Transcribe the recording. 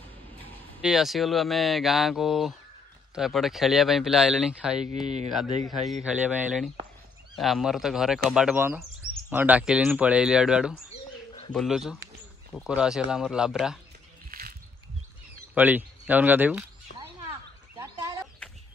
ଆସିଗଲୁ ଆମେ ଗାଁକୁ। ତ ଏପଟେ ଖେଳିବା ପାଇଁ ପିଲା ଆଇଲେଣି, ଖାଇକି ଗାଧେଇକି ଖାଇକି ଖେଳିବା ପାଇଁ ଆଇଲେଣି। ଆମର ତ ଘରେ କବାଟ ବନ୍ଦ, ମୁଁ ଡାକିଲିନି, ପଳେଇଲି ଆଡ଼ୁ ଆଡ଼ୁ ବୁଲୁଛୁ। କୁକୁର ଆସିଗଲା ଆମର ଲାବ୍ରା। ପଳି ଯାଉନୁ ଗାଧେଇବୁ।